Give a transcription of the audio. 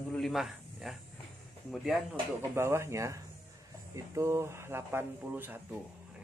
Ya. Kemudian untuk ke bawahnya itu 81.